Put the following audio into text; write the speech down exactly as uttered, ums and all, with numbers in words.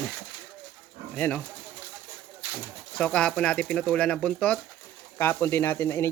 Ayan oh. So kahapon natin pinutulan ng buntot. Kahapon din natin na.